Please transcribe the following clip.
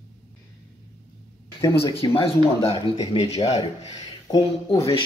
Temos aqui mais um andar intermediário com o